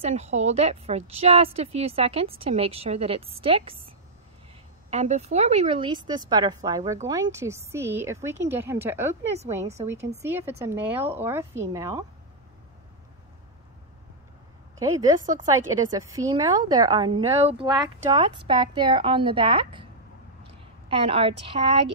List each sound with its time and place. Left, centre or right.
0.0 s a woman's voice: right
4.9 s speech: right
9.6 s a woman's voice: right
10.6 s speech: centre
14.8 s speech: centre
20.9 s speech: centre